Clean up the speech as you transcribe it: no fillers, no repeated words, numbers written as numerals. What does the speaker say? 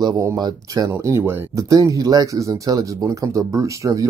level on my channel anyway. The thing he lacks is intelligence, but when it comes to brute strength, you